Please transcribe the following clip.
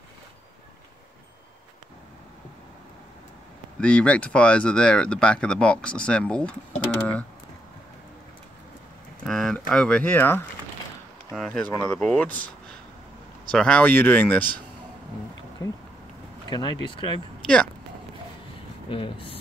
The rectifiers are there at the back of the box assembled. And over here, here's one of the boards. So how are you doing this? Okay. Can I describe? Yeah.